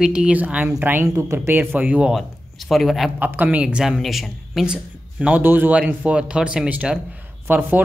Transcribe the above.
PPTs I am trying to prepare for you all for your upcoming examination. Means now those who are in third semester, for fourth.